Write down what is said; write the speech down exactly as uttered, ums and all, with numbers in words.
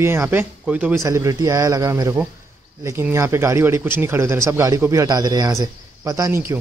यहाँ पे कोई तो भी सेलिब्रिटी आया लग रहा मेरे को, लेकिन यहाँ पे गाड़ी वाड़ी कुछ नहीं खड़े होते, सब गाड़ी को भी हटा दे रहे हैं यहाँ से, पता नहीं क्यों।